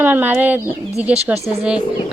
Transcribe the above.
আমার মারে জিজ্ঞেস করছে যে।